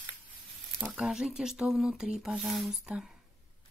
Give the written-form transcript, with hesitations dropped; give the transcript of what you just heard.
Покажите, что внутри, пожалуйста.